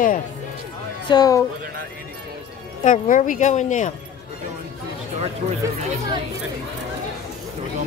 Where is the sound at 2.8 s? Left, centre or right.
Left.